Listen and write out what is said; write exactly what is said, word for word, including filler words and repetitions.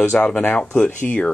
Goes out of an output here.